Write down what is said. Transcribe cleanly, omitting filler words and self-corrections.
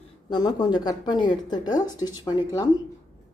நம்ம கொஞ்சம் கட் பண்ணி எடுத்துகிட்டு ஸ்டிச் பண்ணிக்கலாம்.